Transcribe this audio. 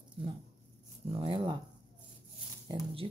Não, não é lá. É no de